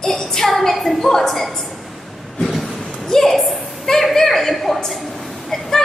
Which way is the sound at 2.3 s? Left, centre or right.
Centre.